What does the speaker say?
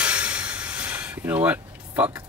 You know what? Fuck.